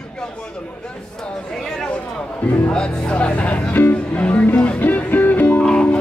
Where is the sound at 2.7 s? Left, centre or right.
Centre.